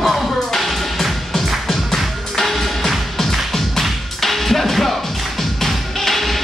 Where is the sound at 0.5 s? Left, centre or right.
Centre.